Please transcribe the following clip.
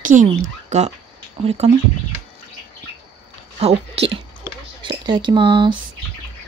チキンが、これかな。あ、おっきい。いただきます。